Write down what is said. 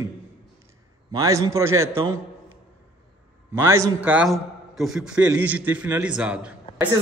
Mais um projetão, mais um carro que eu fico feliz de ter finalizado. Aí vocês